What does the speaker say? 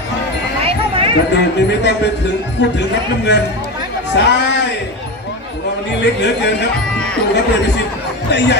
กระดูกนี่ไม่ต้องไปถึงพูดถึงครับน้ำเงินซ้าย ตัววันนี้เล็กเหลือเกินครับดูครับเดชพิสิทธิ์แต่ใหญ่